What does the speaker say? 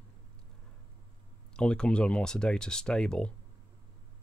Only comes on whilst the data's stable.